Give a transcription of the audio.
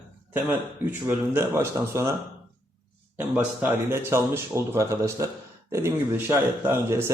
Temel 3 bölümde baştan sona en basit haliyle çalmış olduk arkadaşlar. Dediğim gibi şayet daha önce eser